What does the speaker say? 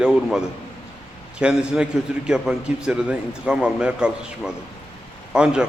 Vurmadı. Kendisine kötülük yapan kimselerden intikam almaya kalkışmadı. Ancak